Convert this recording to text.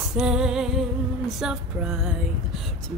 Sense of pride.